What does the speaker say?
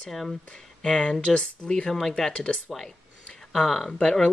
Him and just leave him like that to display. But